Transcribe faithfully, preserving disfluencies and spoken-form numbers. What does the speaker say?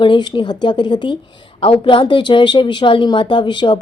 ગણેશની હત્યા કરી હતી. આ ઉપરાંત જયેશે વિશાલની માતા વિશે.